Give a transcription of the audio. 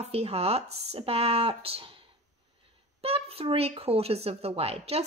Puffy hearts about 3/4 of the way, just